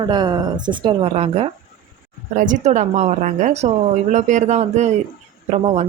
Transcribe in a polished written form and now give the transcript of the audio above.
Sister வர்றாங்க, ரஜித்தோட அம்மா வர்றாங்க. ஸோ இவ்வளோ பேர் தான் வந்து ப்ரொமோ.